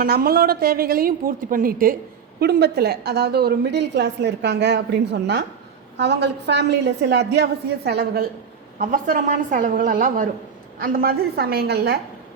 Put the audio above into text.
நம்மளோட தேவைகளையும் பூர்த்தி பண்ணிவிட்டு குடும்பத்தில், அதாவது ஒரு மிடில் கிளாஸில் இருக்காங்க அப்படின்னு சொன்னால் அவங்களுக்கு ஃபேமிலியில் சில அத்தியாவசிய செலவுகள், அவசரமான செலவுகள் எல்லாம் வரும். அந்த மாதிரி சமயங்களில்.